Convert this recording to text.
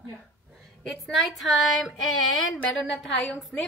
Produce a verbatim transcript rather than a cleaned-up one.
Yeah. It's nighttime and meron na tayong snippet.